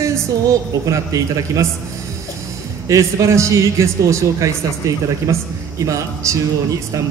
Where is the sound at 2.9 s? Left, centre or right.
Right.